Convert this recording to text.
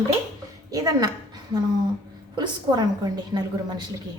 అంటే ఏదన్నా మనం పులుసు కూర అనుకోండి నలుగురు మనుషులకి.